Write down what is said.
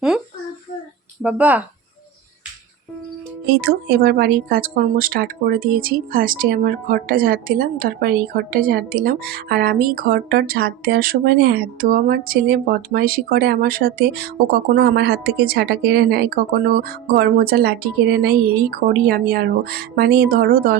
হুম বাবা। এই তো এবার বাড়ির কাজকর্ম স্টার্ট করে দিয়েছি। ফার্স্টে আমার ঘরটা ঝাড় দিলাম, তারপর এই ঘরটা ঝাড় দিলাম। আর আমি ঘরটার ঝাড় দেওয়ার সময় না এত আমার ছেলে বদমাইশি করে আমার সাথে, ও কখনো আমার হাত থেকে ঝাঁটা কেড়ে নেয়, কখনো ঘর মোছা লাঠি কেড়ে নেয়, এই করি আমি আরও। মানে ধরো 10।